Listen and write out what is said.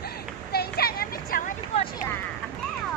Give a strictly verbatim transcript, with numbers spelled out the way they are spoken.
等一下，你还没讲完就过去啦。没有。